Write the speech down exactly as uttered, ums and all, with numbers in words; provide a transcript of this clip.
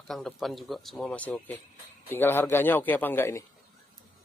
Belakang depan juga semua masih oke. Tinggal harganya oke apa enggak ini.